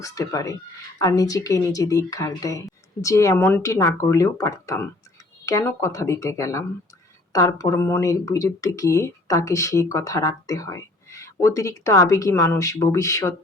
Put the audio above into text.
বুঝতে পারে আর নিজেকে নিজে ধিক্কার দেয় যে এমনটি না করলেও পারতাম, কেন কথা দিতে গেলাম। তারপর মনের বিরুদ্ধে গিয়ে তাকে সেই কথা রাখতে হয়। অতিরিক্ত আবেগী মানুষ ভবিষ্যৎ।